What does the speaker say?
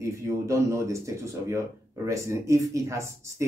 If you don't know the status of your residence, if it has stayed.